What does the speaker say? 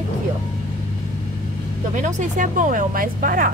Aqui, ó. Também não sei se é bom, é o mais barato.